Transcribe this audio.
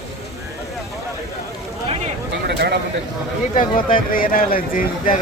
ನೀಟಾಗಿ ಗೊತ್ತಾಯ್ತ್ರಿ, ಏನಾಗಲ್ಲ.